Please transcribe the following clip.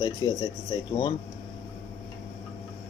حطيت فيها زيت الزيتون.